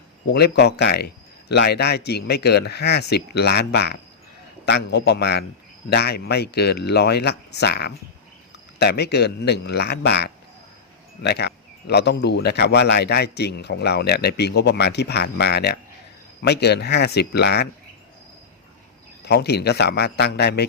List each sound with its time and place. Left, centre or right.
0.3 s speech: left
19.2 s speech: left